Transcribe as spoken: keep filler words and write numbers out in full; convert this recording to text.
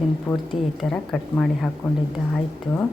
ಪೂರ್ತಿ ಈ ಥರ ಕಟ್ ಮಾಡಿ ಹಾಕ್ಕೊಂಡಿದ್ದು ಆಯಿತು.